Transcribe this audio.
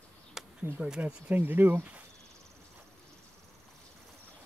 Seems like that's the thing to do.